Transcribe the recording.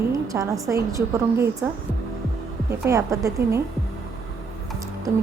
छान असं एकजीव करून घ्यायचं. हे पण या पद्धतीने. तुम्ही.